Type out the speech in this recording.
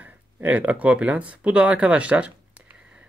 Evet, Aqua Plants. Bu da arkadaşlar.